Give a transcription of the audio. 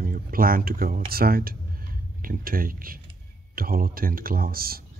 You plan to go outside, you can take the Holotint glass